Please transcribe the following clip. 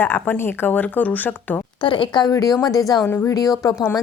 आपण हे कवर करू शकतो. तर एका व्हिडिओमध्ये जाऊन व्हिडिओ परफॉर्मन्स.